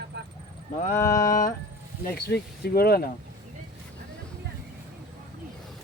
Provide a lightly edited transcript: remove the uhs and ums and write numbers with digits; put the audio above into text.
Mga next week siguro, no?